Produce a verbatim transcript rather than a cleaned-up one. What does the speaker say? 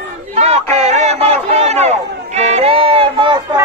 No queremos bono, queremos.